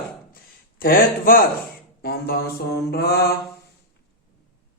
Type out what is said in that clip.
Teğet var. Ondan sonra.